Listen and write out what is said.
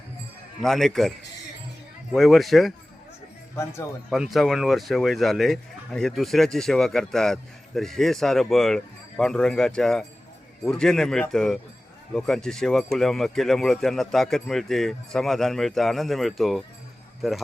नाणेकर, वय वर्ष 55. 55 वर्ष वय झाले आणि हे दुसऱ्याची सेवा करतात. तर हे सारं बळ पांडुरंगाच्या ऊर्जेनं मिळतं. लोकांची सेवा केल्यामुळं त्यांना ताकद मिळते, समाधान मिळतं, आनंद मिळतो. तर.